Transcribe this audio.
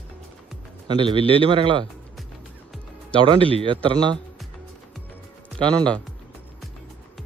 കണ്ടില്ലേ, വലിയ വലിയ മരങ്ങളാ. അവിടെ കണ്ടില്ലേ എത്ര എണ്ണ കാണണ്ട.